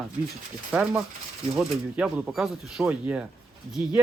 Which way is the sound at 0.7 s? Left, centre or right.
Centre.